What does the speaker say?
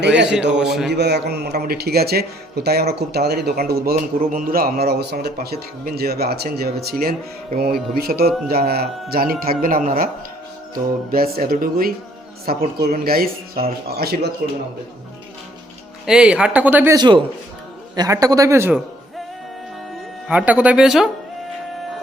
ঠিক আছে, তো অবশ্যই। এমজিভাবে এখন মোটামুটি ঠিক আছে। তো তাই আমরা খুব তাড়াতাড়ি দোকানটা উদ্বোধন করবো বন্ধুরা। আপনারা অবশ্যই আমাদের পাশে থাকবেন, যেভাবে আছেন, যেভাবে ছিলেন, এবং ওই ভবিষ্যতেও জানি থাকবেন আপনারা। তো ব্যাস এতটুকুই, সাপোর্ট করবেন গাইস, আর আশীর্বাদ করবেন আমাদের। এই হাটটা কোথায় পেয়েছো? এই হাটটা কোথায় পেয়েছো? হাটটা কোথায় পেয়েছো?